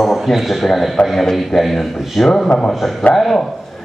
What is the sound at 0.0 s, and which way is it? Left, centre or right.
A man's voice, centre.